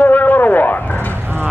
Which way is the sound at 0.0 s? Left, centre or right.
Left.